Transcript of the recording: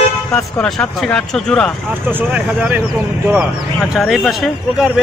কাজ করা 700 থেকে 800 জোড়া, 800 1000 এরকম জোড়া। আচ্ছা, আর এই পাশে প্রকার।